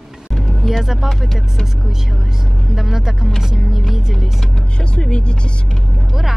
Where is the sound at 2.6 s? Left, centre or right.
Centre.